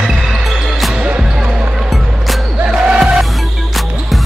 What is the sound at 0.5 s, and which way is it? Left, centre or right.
Basketball bounce, centre.